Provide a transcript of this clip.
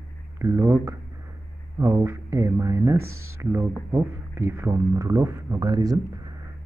Log of a minus log of b from rule of logarithm.